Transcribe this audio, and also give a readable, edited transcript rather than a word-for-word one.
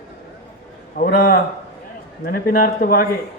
ಅವರ ನೆನಪಿನಾರ್ಥವಾಗಿ.